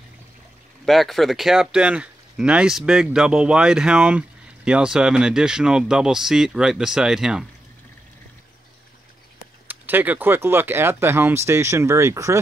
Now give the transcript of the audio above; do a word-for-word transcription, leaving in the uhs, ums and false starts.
Back for the captain, nice big double wide helm. You also have an additional double seat right beside him. Take a quick look at the helm station, very crisp.